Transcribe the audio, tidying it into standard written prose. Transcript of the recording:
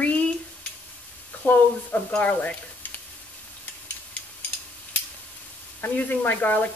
3 cloves of garlic. I'm using my garlic